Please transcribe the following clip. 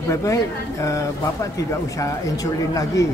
Lebih baik Bapak tidak usah insulin lagi.